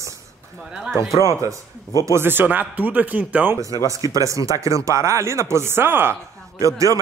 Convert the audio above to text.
Bora lá, né? Estão prontas? Vou posicionar tudo aqui então. Esse negócio aqui parece que não tá querendo parar ali na posição, ó. Meu Deus, mas